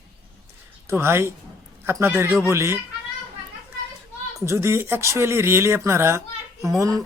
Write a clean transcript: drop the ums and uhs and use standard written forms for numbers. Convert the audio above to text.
তো ভাই আপনাদেরকেও বলি, যদি অ্যাকচুয়ালি রিয়েলি আপনারা মন